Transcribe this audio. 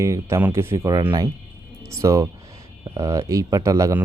তেমন কিছুই করার নাই। সো এই পার্টটা লাগানোর।